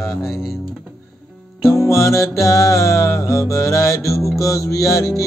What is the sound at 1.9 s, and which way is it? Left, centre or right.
Music, left.